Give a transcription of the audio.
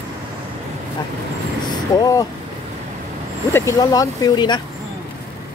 อ่ะ โอ้ แต่กินร้อนๆ feel ดีนะ